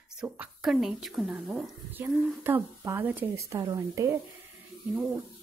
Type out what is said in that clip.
So అక్కడ నేర్చుకున్నాను. ఎంత బాగా చేస్తారు అంటే.